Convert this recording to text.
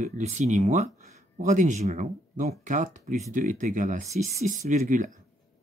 Le signe moins وغادي نجمعو. Donc 4 plus 2 est égal à 6, 6,1.